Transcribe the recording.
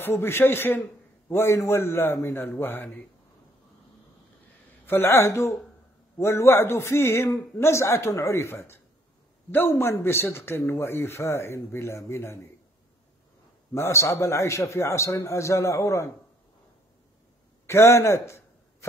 بشيخ وإن ولى من الوهن. فالعهد والوعد فيهم نزعة عرفت دوما بصدق وإيفاء بلا منن. ما أصعب العيش في عصر أزال عرا كانت.